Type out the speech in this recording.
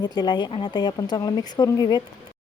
घेतलेलं आहे आणि आता हे आपण चांगलं मिक्स करून घेऊयात.